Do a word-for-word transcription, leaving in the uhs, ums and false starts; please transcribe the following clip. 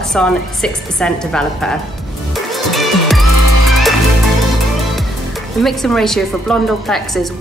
On six percent developer. The mixing ratio for Blondorplex is